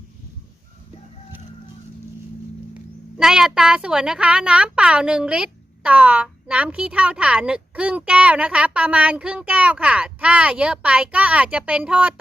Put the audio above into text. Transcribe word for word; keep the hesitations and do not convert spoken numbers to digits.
ในอัตราส่วนนะคะ น้ำเปล่าหนึ่งลิตรต่อน้ำขี้เถ้าถ่านครึ่งแก้วนะคะ ประมาณครึ่งแก้วค่ะ ถ้าเยอะไปก็อาจจะเป็นโทษ